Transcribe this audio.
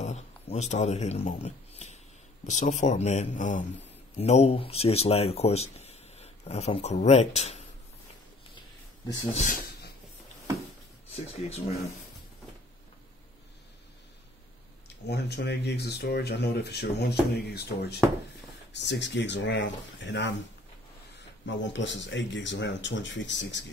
We'll install it here in a moment. But so far, man, no serious lag, of course. If I'm correct, this is 6 gigs of RAM, 128 gigs of storage. I know that for sure. 128 gigs of storage, 6 gigs of RAM, and my OnePlus is 8 gigs of RAM, 256 gigs.